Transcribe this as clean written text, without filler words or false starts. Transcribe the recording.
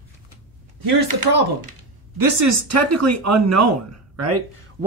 Here's the problem. This is technically unknown, right?